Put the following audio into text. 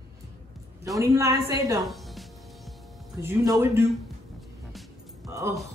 Don't even lie and say it don't, because you know it do. Oh.